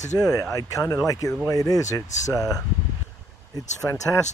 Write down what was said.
To do it. I kind of like it the way it is. It's fantastic.